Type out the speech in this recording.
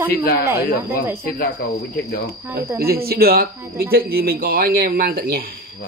Ship ra ấy được không? Ship ra cầu Vĩnh Thịnh được không? Cái gì? Ship được. Vĩnh Thịnh thì mình có anh em mang tận nhà.